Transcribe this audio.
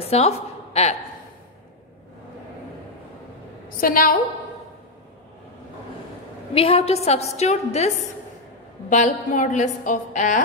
Of air. So now we have to substitute this bulk modulus of air.